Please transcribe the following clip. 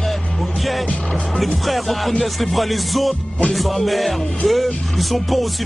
Ok? Les frères reconnaissent les vrais, les autres, on les emmerde. Eux, ils sont pas aussi.